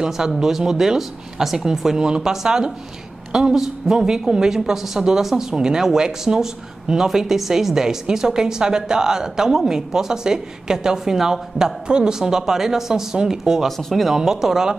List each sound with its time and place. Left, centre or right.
0.4 s speech: centre
13.7 s speech: centre
14.0 s speech: centre